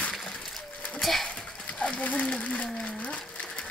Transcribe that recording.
Abuna.